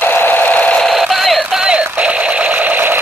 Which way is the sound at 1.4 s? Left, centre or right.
Centre.